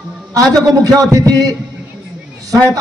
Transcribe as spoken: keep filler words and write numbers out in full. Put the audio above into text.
आजको मुख्य अतिथि सायद।